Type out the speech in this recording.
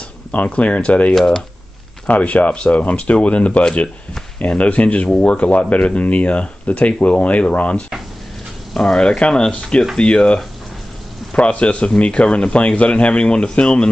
On clearance at a hobby shop, so I'm still within the budget, and those hinges will work a lot better than the tape will on ailerons. Alright, I kind of skipped the process of me covering the plane because I didn't have anyone to film, and